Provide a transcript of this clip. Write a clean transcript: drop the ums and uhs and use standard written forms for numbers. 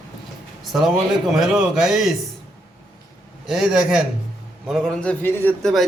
সালামু আলাইকুম, hello guys. এই দেখেন, মনে করেন যে ফ্রিজের বাইর।